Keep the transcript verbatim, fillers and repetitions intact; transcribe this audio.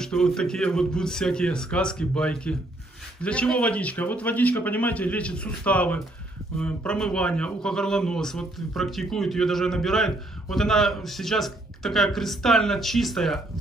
Что вот такие вот будут всякие сказки, байки. Для чего водичка? Вот водичка, понимаете, лечит суставы, промывание, ухо, горло, нос. Вот практикуют, ее даже набирают. Вот она сейчас такая кристально чистая.